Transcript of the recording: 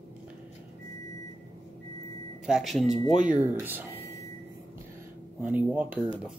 Factions Warriors. Lonnie Walker, the